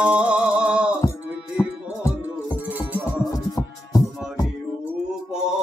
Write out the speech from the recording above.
হইতে করো আর তোমারই।